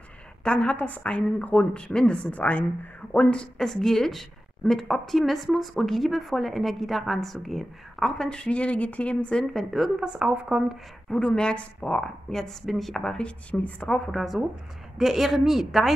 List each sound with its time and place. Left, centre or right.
0.4 s speech: centre
2.3 s speech: left
3.1 s speech: left
3.5 s a woman's voice: centre
8.3 s speech: left
9.5 s speech: centre
10.0 s a woman's voice: right
11.1 s speech: centre
12.3 s a woman's voice: centre
13.0 s speech: centre
13.5 s speech: left
13.8 s a woman's voice: centre